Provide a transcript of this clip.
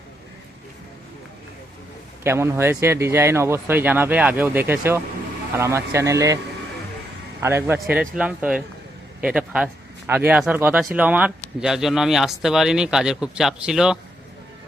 কেমন হয়েছে ডিজাইন অবশ্যই জানাবে, আগেও দেখেছো। আর আমার চ্যানেলে আরেকবার ছেড়েছিলাম, তো এটা ফার্স্ট আগে আসার কথা ছিল আমার, যার জন্য আমি আসতে পারিনি, কাজের খুব চাপ ছিল।